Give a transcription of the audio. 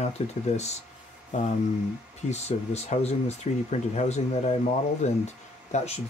Mounted to this piece of this housing, this 3D printed housing that I modeled, and that should